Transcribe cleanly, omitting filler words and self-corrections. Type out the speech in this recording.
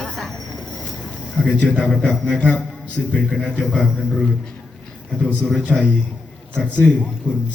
เรียนเชิญตามลำดับนะครับ ซึ่งเป็นคณะเจ้าภาพนั้นรือ โทสุรชัย ศักดิ์ซื่อคุณ